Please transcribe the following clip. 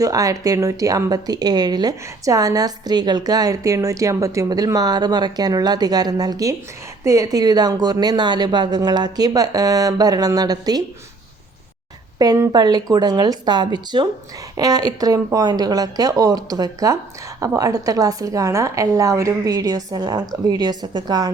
1857 ചാന്നാർ സ്ത്രീകൾക്ക് 1859 മാറ് മറയ്ക്കാനുള്ള അധികാരം നൽകി. തിരുവിതാംകൂറിനെ 4 ഭാഗങ്ങളാക്കി ഭരണം നടത്തി. പെൺപള്ളിക്കൂടങ്ങൾ സ്ഥാപിച്ചു. ഇത്രയും പോയിന്റുകളൊക്കെ ഓർത്തു വെക്കുക. അപ്പോൾ അടുത്ത ക്ലാസ്സിൽ കാണാം. എല്ലാവരും വീഡിയോസൊക്കെ കാണുക.